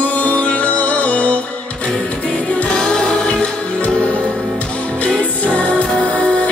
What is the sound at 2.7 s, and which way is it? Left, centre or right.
Music, centre.